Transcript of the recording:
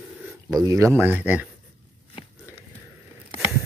Bự dữ lắm bạn ơi, đây.